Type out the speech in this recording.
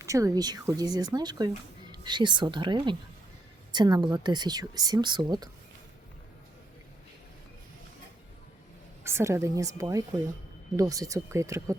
Чоловічі худі зі знижкою 600 гривень. Ціна була 1700. Всередині з байкою, досить цупкий трикотаж.